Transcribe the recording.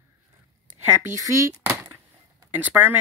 Happy Feet, and Spider-Man.